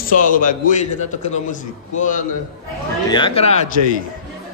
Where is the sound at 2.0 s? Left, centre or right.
Left.